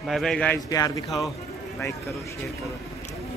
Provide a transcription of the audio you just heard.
Bye bye guys, प्यार दिखाओ, like करो, शेयर करो।